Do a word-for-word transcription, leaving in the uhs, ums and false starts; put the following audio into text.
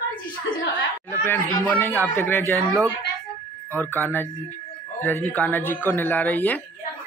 Hello friends, good morning. आप देख रहे हैं जैन लोग और कान्हा जी, रजनी कान्हा जी को नहला रही है।